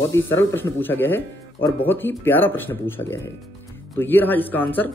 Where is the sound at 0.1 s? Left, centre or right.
Centre.